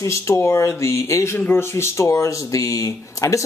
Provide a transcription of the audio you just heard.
Store, the Asian grocery stores, and this